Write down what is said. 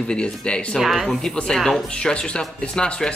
Videos a day. So like when people say don't stress yourself, it's not stress.